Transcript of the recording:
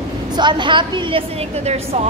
So I'm happy listening to their song.